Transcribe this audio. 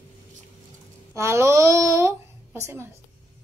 Lalu, apa sih, Mas?